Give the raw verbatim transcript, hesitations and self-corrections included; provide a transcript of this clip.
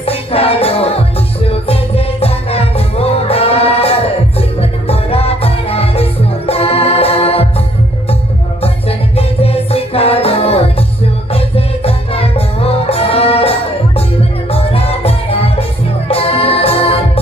सिखानो यीशु के जे जानानो हार, जीवन मोरा बड़ा रे सुंदर। वचन के जे सिखानो यीशु के जे जानानो हार, जीवन मोरा बड़ा रे सुंदर।